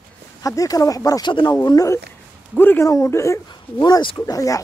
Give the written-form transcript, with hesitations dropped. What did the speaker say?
Haddii kale waxbarashadina wuu nici, gurigana wuu dhici, wuuna isku dhexyaaci.